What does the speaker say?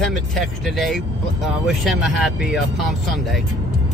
Him a text today. Wish him a happy Palm Sunday.